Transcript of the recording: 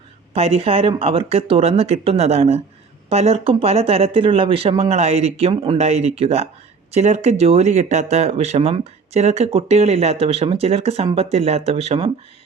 പരിഹാരം അവർക്ക് തുറന്നു കിട്ടുന്നതാണ്. പലർക്കും പലതരത്തിലുള്ള വിഷമങ്ങളായിരിക്കും ഉണ്ടായിരിക്കുക. ചിലർക്ക് ജോലി കിട്ടാത്ത വിഷമം, ചിലർക്ക് കുട്ടികളില്ലാത്ത വിഷമം, ചിലർക്ക് സമ്പത്തില്ലാത്ത വിഷമം.